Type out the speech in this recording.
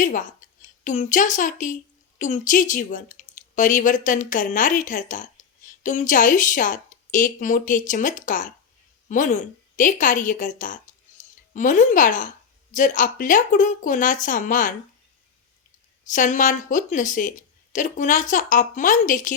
आशीर्वाद तुमच्यासाठी तुमचे जीवन परिवर्तन करणारे ठरतात. तुमच्या आयुष्यात एक मोठे चमत्कार म्हणून ते कार्य करतात. म्हणून बाळा, जर आपल्याकडून कोणाचा मान सन्मान होत नसेल तर कुणाचा अपमान देखील.